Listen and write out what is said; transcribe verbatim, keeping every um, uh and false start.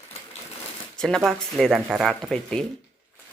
చిన్న బాక్స్ లేదంటారా అట్టపెట్టి?